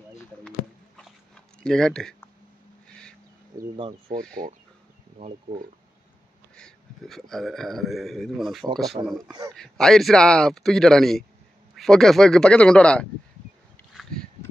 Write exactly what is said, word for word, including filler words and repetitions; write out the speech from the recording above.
இங்கே காட்டு. இதுதான் ஃபோர் கோர், நாலு கோர். அது அது இது பண்ணணும், ஃபோக்கஸ் பண்ணணும். ஆயிடுச்சுடா, தூக்கிட்டடா நீ. ஃபோக்கஸ் பக்கத்தில் கொண்டு வாடா.